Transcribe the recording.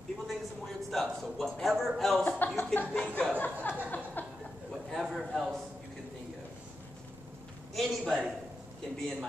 People think some weird stuff. So whatever else you can think of, whatever else you can think of, anybody can be in my